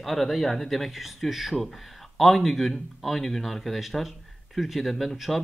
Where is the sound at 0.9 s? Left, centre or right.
Centre.